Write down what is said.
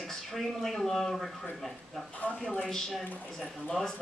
Extremely low recruitment. The population is at the lowest